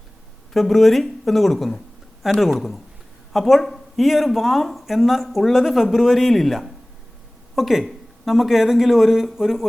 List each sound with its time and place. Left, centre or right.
0.5 s speech: centre